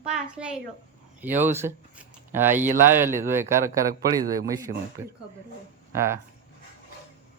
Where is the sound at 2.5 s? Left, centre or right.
Right.